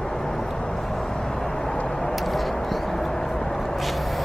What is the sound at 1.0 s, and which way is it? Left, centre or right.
Vehicle, centre.